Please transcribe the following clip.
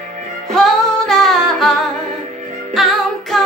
Hold on, I'm coming.